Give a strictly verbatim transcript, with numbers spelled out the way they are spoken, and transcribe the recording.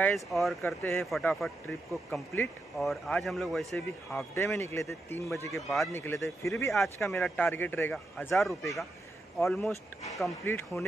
Guys और करते हैं फटाफट ट्रिप को कंप्लीट। और आज हम लोग वैसे भी हाफ डे में निकले थे, तीन बजे के बाद निकले थे, फिर भी आज का मेरा टारगेट रहेगा हज़ार रुपये का। ऑलमोस्ट कंप्लीट होने।